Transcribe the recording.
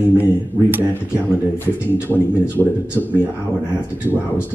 In, revamped the calendar in 15, 20 minutes, whatever it took me an hour and a half to 2 hours to.